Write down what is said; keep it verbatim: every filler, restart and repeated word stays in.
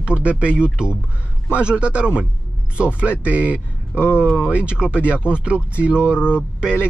De pe YouTube, majoritatea români, Soflete, uh, Enciclopedia Construcțiilor, pe.